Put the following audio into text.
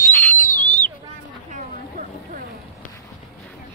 Rhyme Power and Purple Crew.